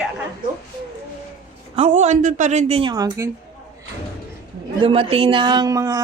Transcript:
Ah, oo, andun pa rin din yung akin. Dumating na ang mga